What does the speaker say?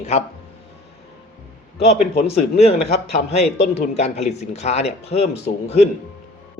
ครับ ก็เป็นผลสืบเนื่องนะครับทำให้ต้นทุนการผลิตสินค้าเนี่ยเพิ่มสูงขึ้น